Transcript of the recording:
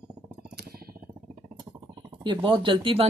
ये बहुत जल्दी बन।